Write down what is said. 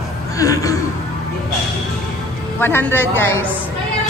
100, guys.